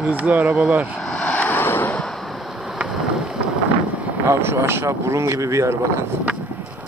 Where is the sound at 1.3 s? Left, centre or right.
Left.